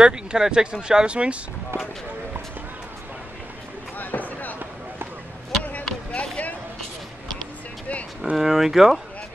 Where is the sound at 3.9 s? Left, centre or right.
Left.